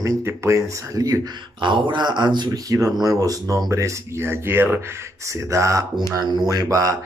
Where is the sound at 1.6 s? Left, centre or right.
Right.